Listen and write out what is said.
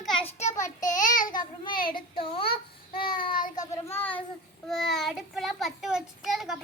கஷ்டப்பட்டு அதுக்கப்புறமா எடுத்தோம். அதுக்கப்புறமா அடுப்பெல்லாம் பற்ற வச்சுட்டு அதுக்கப்புறம்.